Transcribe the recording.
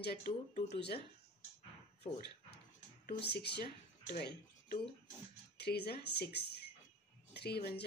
Za 2, 2 2 za 4, 2 6 za 12, 2 3 za 6, 3 1 za.